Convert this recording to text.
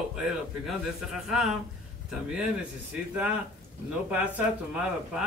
La opinión de este jajam también necesita, no pasa tomar el pan.